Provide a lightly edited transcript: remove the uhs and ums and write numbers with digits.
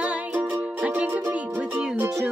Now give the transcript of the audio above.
I can't compete with you,